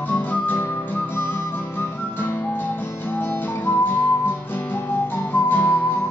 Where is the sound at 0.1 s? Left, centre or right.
Left.